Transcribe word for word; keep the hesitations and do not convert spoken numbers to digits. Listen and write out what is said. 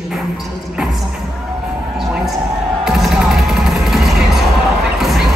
Utility He's waiting. Sky. Perfect.